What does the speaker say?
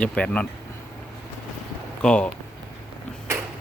จะ8น็อต ก็